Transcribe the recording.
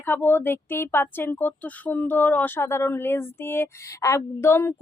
দেখাবো। দেখতেই পাচ্ছেন কত সুন্দর অসাধারণ লেস দিয়ে একদম।